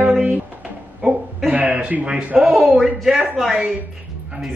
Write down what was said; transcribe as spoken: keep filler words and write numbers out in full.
Oh. Man, she wasted. Oh, it just like.